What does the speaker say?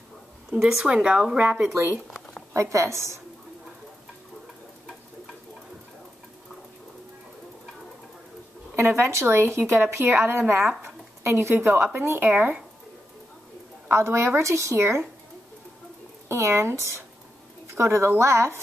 This window rapidly, like this. And eventually you get up here out of the map, and you could go up in the air all the way over to here, and if you go to the left,